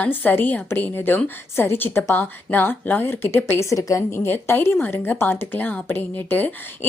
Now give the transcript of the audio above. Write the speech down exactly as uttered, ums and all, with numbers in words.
சரி அப்படின்னதும், சரி சித்தப்பா, நான் லாயர்கிட்ட பேசியிருக்கேன், நீங்க தைரியமா இருங்க, பாத்துக்கலாம் அப்படின்னுட்டு.